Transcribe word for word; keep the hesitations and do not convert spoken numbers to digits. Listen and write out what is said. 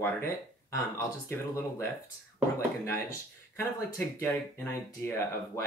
Watered it. Um, I'll just give it a little lift or like a nudge, kind of like to get an idea of what